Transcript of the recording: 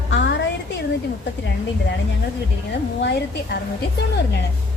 6232-ന്റെതാണ്. ഞങ്ങൾക്ക് കിട്ടിയിരിക്കുന്നത് 3690-നാണ്.